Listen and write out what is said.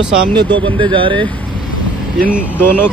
सामने दो बंदे जा रहे, इन दोनों।